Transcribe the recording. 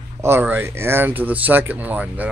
Alright, and to the second one that